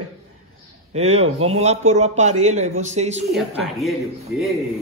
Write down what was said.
Vamos lá pôr o aparelho, aí você escuta. Que aparelho o quê?